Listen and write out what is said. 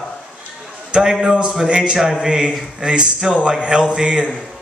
Diagnosed with HIV, and he's still like healthy and